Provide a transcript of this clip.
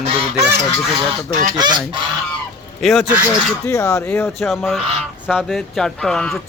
মধ্যে যদি গাছটা বেঁচে যায় তাতে ওকে ফাইন। এই হচ্ছে প্রকৃতি। আর এই হচ্ছে আমার ছাদের চারটা অংশ।